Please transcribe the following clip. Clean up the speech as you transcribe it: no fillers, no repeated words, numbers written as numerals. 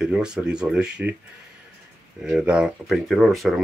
Interior să-l izolez și, dar pe interior o să rămână.